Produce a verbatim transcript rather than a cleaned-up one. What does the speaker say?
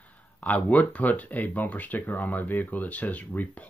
I would put a bumper sticker on my vehicle that says report.